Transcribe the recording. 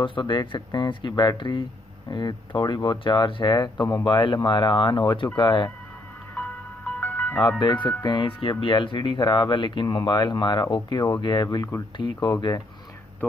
दोस्तों देख सकते हैं इसकी बैटरी थोड़ी बहुत चार्ज है, तो मोबाइल हमारा ऑन हो चुका है। आप देख सकते हैं इसकी अभी LCD ख़राब है, लेकिन मोबाइल हमारा ओके हो गया है, बिल्कुल ठीक हो गया। तो।